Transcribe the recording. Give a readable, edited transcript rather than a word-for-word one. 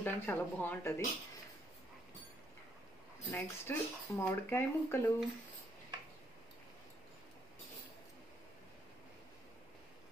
చాలా బాగుంటుంది. నెక్స్ట్ మామిడికాయ ముక్కలు.